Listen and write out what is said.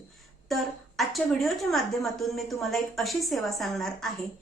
तर आजच्या व्हिडिओच्या माध्यमातून मी तुम्हाला एक अशी सेवा सांगणार आहे.